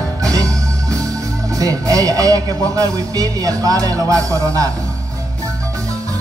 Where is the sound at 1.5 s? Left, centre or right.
Right.